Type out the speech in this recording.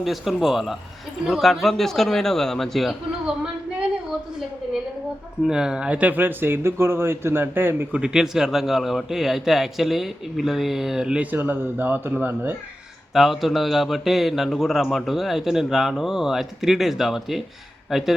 చేసుకొని పోవాలా. ఇప్పుడు కన్ఫర్మ్ చేసుకొని పోయినావు కదా మంచిగా. ఇప్పుడు నువ్వు పొమ్మంటేనే కానీ పోతుంది, లేకుంటే నేను ఎందుకు పోతా? అయితే ఫ్రెండ్స్, ఎందుకు గొడవ అవుతుందంటే మీకు డీటెయిల్స్గా అర్థం కావాలి కాబట్టి. అయితే యాక్చువల్లీ వీళ్ళది రిలేషన్ వాళ్ళది దావత్ ఉన్నది అన్నది, దావత్ ఉన్నది కాబట్టి నన్ను కూడా రమ్మంటుంది. అయితే నేను రాను. అయితే 3 డేస్ దావతి. అయితే.